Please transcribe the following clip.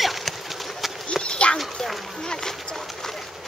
いいやんけ、お前。